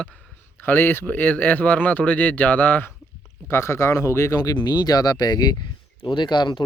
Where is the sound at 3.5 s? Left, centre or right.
Left.